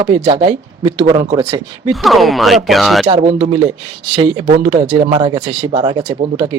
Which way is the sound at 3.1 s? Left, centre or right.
Centre.